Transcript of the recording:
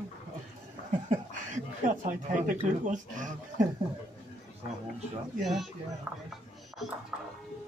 That's how tight the group was. It's not one shot. Yeah.